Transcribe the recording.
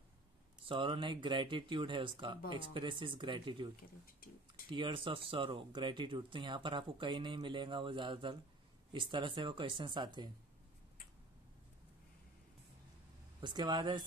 Sorrow नहीं, gratitude है उसका, expresses gratitude, tears of sorrow, gratitude. तो यहाँ पर आपको कहीं नहीं मिलेगा वो, ज़्यादातर इस तरह से वो क्वेश्चंस आते हैं। उसके बाद है।